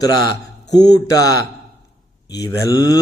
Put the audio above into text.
ಕೂಟ ಇವೆಲ್ಲ.